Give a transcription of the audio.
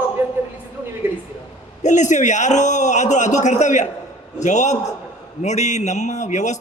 ಅಭ್ಯರ್ಥಿ ನಿಲ್ಲಿಸಿದ್ರು ನೀವೇ ಗೆಲ್ಲಿಸ್ತೀರಾ? ಗೆಲ್ಲಿಸ್ತೇವೆ. ಯಾರು ಆದರೂ ಅದು ಕರ್ತವ್ಯ. ಜವಾಬ್ ನೋಡಿ, ನಮ್ಮ ವ್ಯವಸ್ಥೆ.